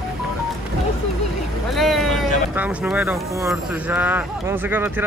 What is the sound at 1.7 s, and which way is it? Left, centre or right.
Speech, centre.